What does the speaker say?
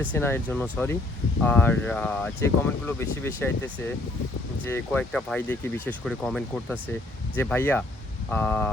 না, এর জন্য সরি। আর যে কমেন্টগুলো বেশি বেশি আইতেছে, যে কয়েকটা ভাই দেখি বিশেষ করে কমেন্ট করতেছে যে ভাইয়া।